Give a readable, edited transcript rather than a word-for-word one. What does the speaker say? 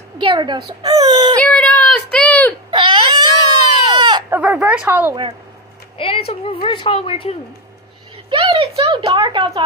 Gyarados. Gyarados, dude! A reverse holo rare. And it's a reverse holo rare too. Dude, it's so dark outside.